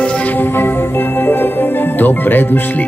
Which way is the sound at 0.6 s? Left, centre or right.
Left.